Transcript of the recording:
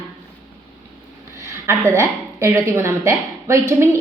അടുത്തത് 73-ാമത്തെ, വൈറ്റമിൻ.